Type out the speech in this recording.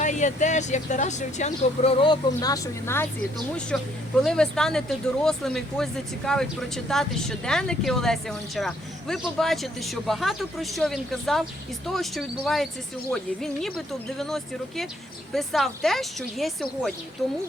Є теж, як Тарас Шевченко, пророком нашої нації, тому що коли ви станете дорослими і когось зацікавить прочитати щоденники Олеся Гончара, ви побачите, що багато про що він казав із того, що відбувається сьогодні. Він нібито в 90-ті роки писав те, що є сьогодні. Тому